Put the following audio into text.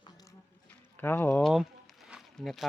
ครับผม นี่นะครั